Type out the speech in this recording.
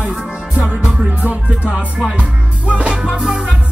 Carry go bring gun fi cause fight. When the paparazzi.